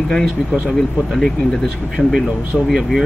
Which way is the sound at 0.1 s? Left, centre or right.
Centre.